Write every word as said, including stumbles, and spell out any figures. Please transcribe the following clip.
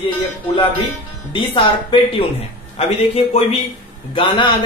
ये खुला भी डी शार्प पे ट्यून है। अभी देखिए कोई भी गाना अगर।